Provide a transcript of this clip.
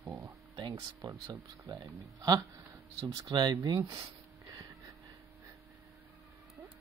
Oh, thanks for subscribing. Ah, subscribing?